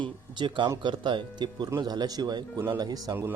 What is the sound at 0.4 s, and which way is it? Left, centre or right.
Speech, right.